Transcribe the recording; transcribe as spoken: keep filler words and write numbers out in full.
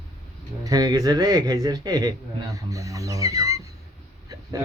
থেমে গেছে রে, খাইছে রে। না, থামবে না, আল্লাহ।